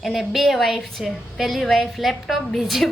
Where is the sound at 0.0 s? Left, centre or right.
Centre.